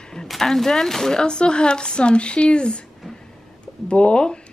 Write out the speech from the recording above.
And then we also have some cheese ball.